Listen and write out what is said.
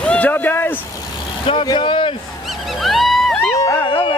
Good job, guys. Good job, guys.